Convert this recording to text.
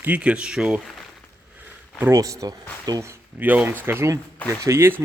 Скільки, що просто. То я вам скажу, якщо є.